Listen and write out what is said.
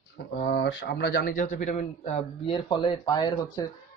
আমরা জানি যে হচ্ছে ভিটামিন বি এর ফলে পায়ের হচ্ছে